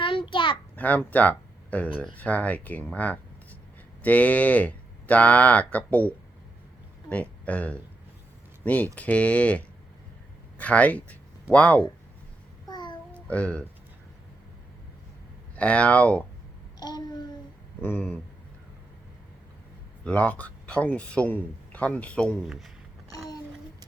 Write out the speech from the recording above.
ห้ามจับ ห้ามจับ เออ ใช่ เก่งมาก J จากระปุก นี่ เออ นี่ K kite ว่าว เป่า เออ L M อืม log ท่องซุง ท่อนซุง N.